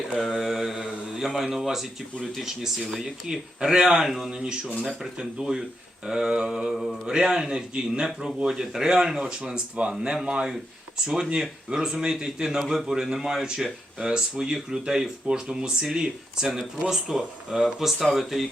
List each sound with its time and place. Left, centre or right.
0.1 s mantra: centre
1.5 s speech: centre
6.7 s speech: centre
7.1 s speech: centre